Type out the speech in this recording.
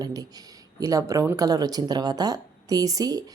ఇలా brown colour వచ్చిన తర్వాత తీసి.